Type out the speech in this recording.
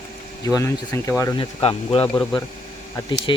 जीवाणूंची संख्या वाढवण्याचं काम गुळाबरोबर अतिशय.